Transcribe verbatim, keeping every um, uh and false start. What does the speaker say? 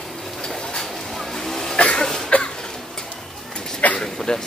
Nasi goreng pedas.